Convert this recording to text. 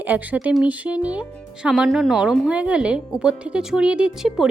একসাথে মিশিয়ে নিয়ে সামান্য নরম হয়ে গেলে উপর থেকে ছড়িয়ে দিচ্ছি।